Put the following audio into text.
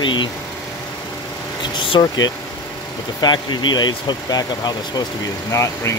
Circuit with the factory relays hooked back up how they're supposed to be is not bringing